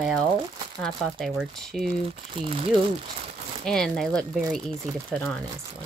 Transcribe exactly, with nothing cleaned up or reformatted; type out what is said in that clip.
I thought they were too cute, and they look very easy to put on as well.